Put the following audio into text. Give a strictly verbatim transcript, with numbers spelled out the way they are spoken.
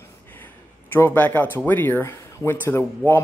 Drove back out to Whittier, went to the Walmart.